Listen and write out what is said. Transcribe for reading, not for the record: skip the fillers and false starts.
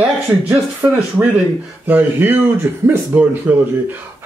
I actually just finished reading the huge Mistborn trilogy.